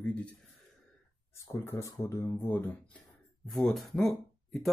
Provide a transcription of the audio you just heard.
Увидеть, сколько расходуем воду. Вот, ну, итак.